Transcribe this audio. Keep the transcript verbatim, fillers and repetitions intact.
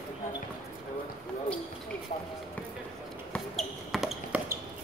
台湾主要。